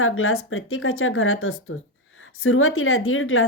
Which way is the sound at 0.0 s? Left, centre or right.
Left.